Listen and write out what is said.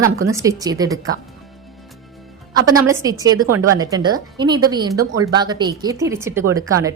നമുക്കൊന്ന് സ്റ്റിച്ച് ചെയ്തെടുക്കാം. അപ്പം നമ്മൾ സ്റ്റിച്ച് ചെയ്ത് കൊണ്ടുവന്നിട്ടുണ്ട്. ഇനി ഇത് വീണ്ടും ഉൾഭാഗത്തേക്ക് തിരിച്ചിട്ട് കൊടുക്കുകയാണ്.